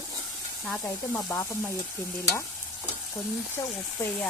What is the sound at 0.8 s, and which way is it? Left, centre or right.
Speech, left.